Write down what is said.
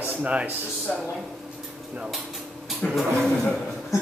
Nice. Just settling. No.